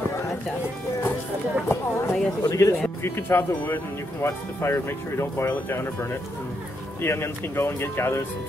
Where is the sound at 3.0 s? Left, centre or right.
Left.